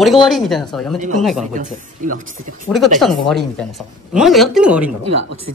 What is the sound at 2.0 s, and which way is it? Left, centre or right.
Speech, right.